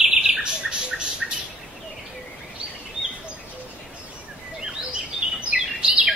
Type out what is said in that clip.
(no speech)